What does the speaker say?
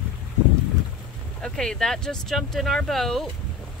Okay, that just jumped in our boat.